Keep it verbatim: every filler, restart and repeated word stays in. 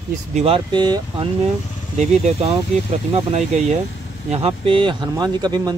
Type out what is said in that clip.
इस दीवार पे अन्य देवी देवताओं की प्रतिमा बनाई गई है। यहाँ पे हनुमान जी का भी मंदिर।